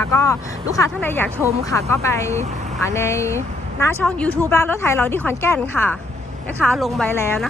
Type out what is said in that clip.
ก็ลูกค้าท่านใดอยากชมค่ะ ก็ไป ในหน้าช่อง YouTube ร้านรถไถเราที่ขอนแก่นค่ะนะคะ ลงไปแล้วนะ